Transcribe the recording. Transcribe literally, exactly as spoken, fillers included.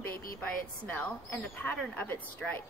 Baby by its smell and the pattern of its stripe.